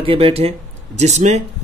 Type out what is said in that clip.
के बैठें, जिसमें।